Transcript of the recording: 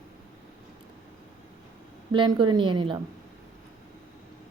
Blend করে নিয়ে নিলাম।